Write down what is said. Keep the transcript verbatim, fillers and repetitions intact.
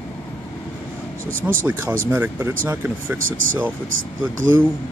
So it's mostly cosmetic, but it's not gonna fix itself. It's the glue.